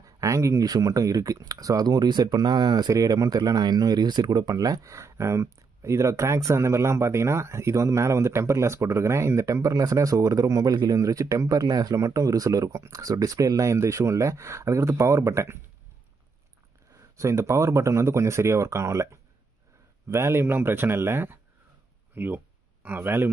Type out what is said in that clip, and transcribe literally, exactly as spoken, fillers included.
Hanging issue மட்டும் இருக்குது. So அதுவும் ரீசெட் பண்ணால் சரியாயிடுமான்னு தெரில, நான் இன்னும் ரீசெட் கூட பண்ணல. இதில் கிராக்ஸ் அந்த மாதிரிலாம் பார்த்தீங்கன்னா இது வந்து மேலே வந்து டெம்பர் கிளாஸ் போட்டிருக்கிறேன். இந்த டெம்பர் கிளாஸில் ஸோ ஒரு தடவை மொபைல் கீழே வந்துருச்சு, டெம்பர் கிளாஸில் மட்டும் விரிசல் இருக்கும். ஸோ டிஸ்பிளேலாம் எந்த இஷ்யூவும் இல்லை. அதுக்கடுத்து power button. So இந்த பவர் பட்டன் வந்து கொஞ்சம் சரியாக ஒர்க் ஆகலை. வேல்யூம்லாம் பிரச்சனை இல்லை. ஐயோ ஆ வேல்யூம்.